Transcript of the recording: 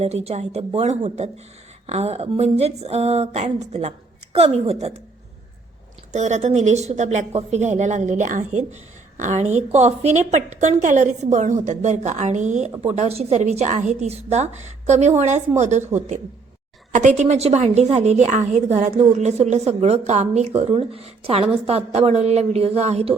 ज्या आहे त्या बर्न होतात, म्हणजेच काय म्हणतात त्याला, कमी होतात. तर आता निलेशसुद्धा ब्लॅक कॉफी घ्यायला लागलेले आहेत आणि कॉफीने पटकन कॅलरीज बर्न होतात बरं का, आणि पोटावरची चरबी जी आहे तीसुद्धा कमी होण्यास मदत होते. आता इथे माझी भांडी झालेली आहेत. घरातलं उरलं सुरलं सगळं काम मी करून छान मस्त आत्ता बनवलेला व्हिडिओ जो आहे तो.